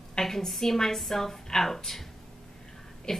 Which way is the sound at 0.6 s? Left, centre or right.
Centre.